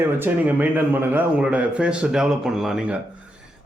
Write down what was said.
வச்சு நீங்கள் மெயின்டைன் பண்ணுங்கள். உங்களோட ஃபேஸ் டெவலப் பண்ணலாம் நீங்கள்.